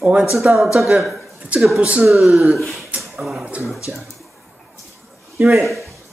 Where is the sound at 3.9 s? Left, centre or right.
Centre.